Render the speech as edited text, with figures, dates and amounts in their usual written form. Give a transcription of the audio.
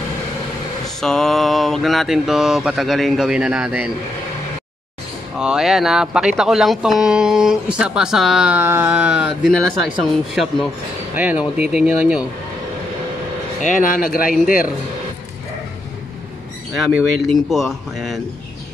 So, wag na natin to patagalin, gawin na natin. Oh, ayan ha, pakita ko lang tong isa pa sa dinala sa isang shop, no. Ayan, oh, kung titingnan nyo. Ayan ha, nag-grinder. Ayan, may welding po ah. Ayan.